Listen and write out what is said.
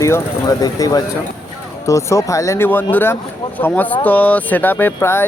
তোমরা দেখতেই পাচ্ছ। তো সো ফাইনালি বন্ধুরা, সমস্ত সেট প্রায়।